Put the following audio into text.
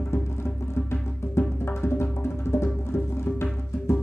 (no speech)